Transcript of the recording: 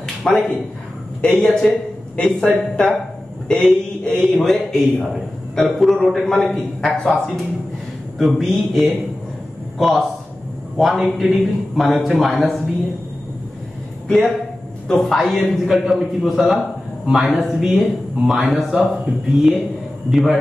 মানে কি, এই আছে, এই সাইডটা এই এই হয়ে এই হবে, তাহলে পুরো রোটেট মানে কি 180 ডিগ্রি। তো BA cos 180 degree মানে হচ্ছে minus BA, clear? তো phi F is equal to আমি কি বসালাম? Minus BA minus of BA divide.